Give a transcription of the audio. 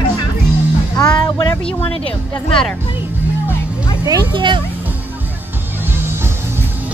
Whatever you want to do. Doesn't matter. Thank you.